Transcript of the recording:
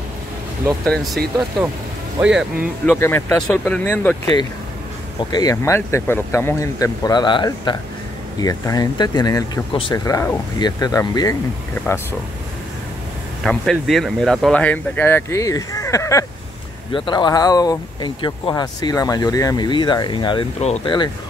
Los trencitos estos. Oye, lo que me está sorprendiendo es que, ok, es martes, pero estamos en temporada alta. Y esta gente tiene el kiosco cerrado. Y este también. ¿Qué pasó? Están perdiendo. Mira toda la gente que hay aquí. Yo he trabajado en kioscos así la mayoría de mi vida, en adentro de hoteles.